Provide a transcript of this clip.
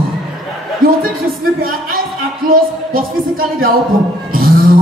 You will think she's sleeping. Her eyes are closed, but physically they are open.